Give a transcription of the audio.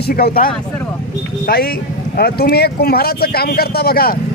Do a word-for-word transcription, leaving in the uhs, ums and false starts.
शिकवता? सर्व. ताई, अ, तुम्ही एक कुंभाराचं काम करता बघा.